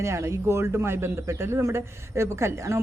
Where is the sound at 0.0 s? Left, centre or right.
Right.